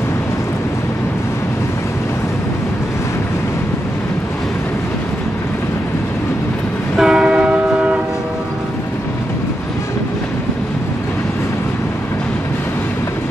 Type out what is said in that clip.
(no speech)